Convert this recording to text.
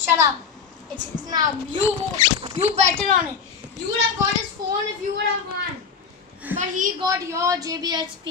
Shut up. It's his now. You betted on it. You would have got his phone if you would have won. But he got your JBL speaker.